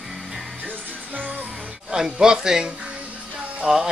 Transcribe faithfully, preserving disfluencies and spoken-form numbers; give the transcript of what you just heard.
I'm buffing. Uh,